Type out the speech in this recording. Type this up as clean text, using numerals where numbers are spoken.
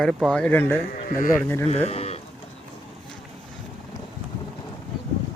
പായിടുണ്ട്, ഇന്നലെ തുടങ്ങിയിട്ടുണ്ട്.